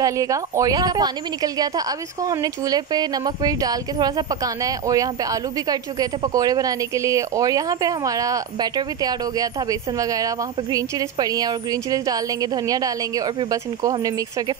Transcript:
डालिएगा। और यहाँ पे पानी भी निकल गया था। अब इसको हमने चूल्हे पे नमक मिर्च डाल के थोड़ा सा पकाना है। और यहाँ पे आलू भी कट चुके थे पकौड़े बनाने के लिए। और यहाँ पे हमारा बैटर भी तैयार हो गया था, बेसन वगैरह। वहाँ पे ग्रीन चिलीज पड़ी हैं और ग्रीन चिलीज डाल लेंगे, धनिया डालेंगे और फिर बस इनको हमने मिक्स करके।